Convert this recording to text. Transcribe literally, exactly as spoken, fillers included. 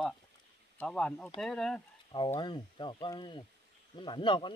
Cá vàn ao thế đấy. Ao anh cho con nó mặn nó con.